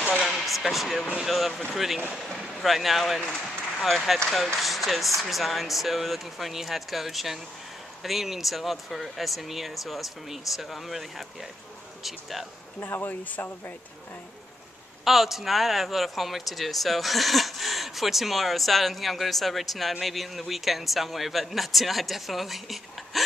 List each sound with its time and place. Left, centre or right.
0.2 s a sound: centre
0.5 s speech: centre
12.8 s speech: left
15.0 s speech: centre